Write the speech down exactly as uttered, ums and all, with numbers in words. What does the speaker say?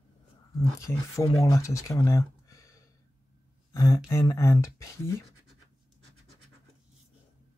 Okay, four more letters coming now. Uh, N and P.